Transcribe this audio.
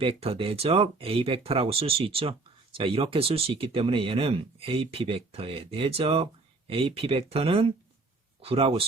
벡터 내적 A 벡터라고 쓸 수 있죠. 자, 이렇게 쓸 수 있기 때문에 얘는 AP 벡터의 내적 AP 벡터는 9라고.